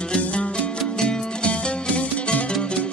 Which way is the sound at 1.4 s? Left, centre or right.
Left.